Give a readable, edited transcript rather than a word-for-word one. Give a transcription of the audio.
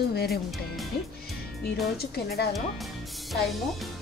వేరే ఉంటాయండి. ఈరోజు కెనడాలో టైము.